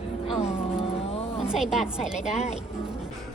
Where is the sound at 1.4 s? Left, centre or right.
Centre.